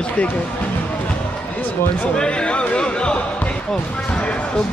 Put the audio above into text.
Stick. Sponsor. Oh.